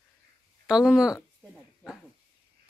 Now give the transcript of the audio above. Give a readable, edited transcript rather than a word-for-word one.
Dalını. İstemedik yavrum.